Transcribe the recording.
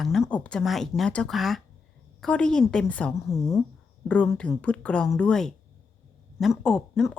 งน้ำอบจะมาอีกนะเจ้าคะ เขาได้ยินเต็มสองหู รวมถึงพุดกรองด้วย น้ำอบน้ำ